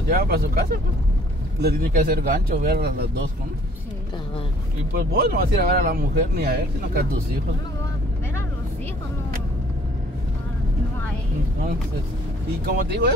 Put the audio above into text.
Lleva para su casa, pues. Le tiene que hacer gancho ver a las dos juntas. Sí. Y pues vos no vas a ir a ver a la mujer ni a él, sino que a tus hijos. No voy a ver a los hijos, no a ellos. Entonces, y como te digo,